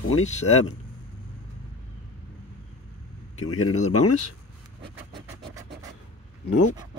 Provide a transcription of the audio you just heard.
27. Can we hit another bonus? Nope.